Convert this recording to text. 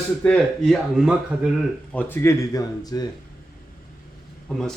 했을 때 이 악마 카드를 어떻게 리딩하는지 한번.